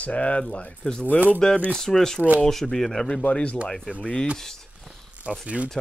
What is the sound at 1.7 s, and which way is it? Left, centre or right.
Speech, centre.